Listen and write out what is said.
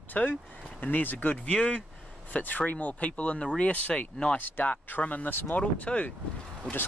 Too, and there's a good view. Fit three more people in the rear seat. Nice dark trim in this model too. We'll just